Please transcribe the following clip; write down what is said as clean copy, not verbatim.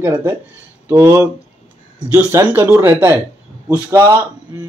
का रहता है। तो जो सन कनूर रहता है उसका।